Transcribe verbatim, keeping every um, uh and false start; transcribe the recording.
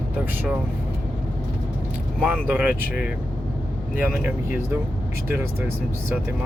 Так що МАН, до речі, я на ньому їздив, чотириста вісімдесятий.